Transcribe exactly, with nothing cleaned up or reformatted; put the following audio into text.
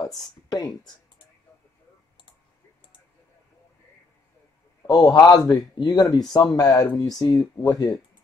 Spanked. Oh, Hosby, you're gonna be some mad when you see what hit.